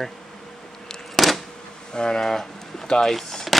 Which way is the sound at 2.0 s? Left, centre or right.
Centre.